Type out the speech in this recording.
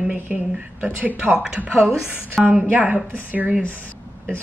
Making the TikTok to post. Yeah, I hope this series is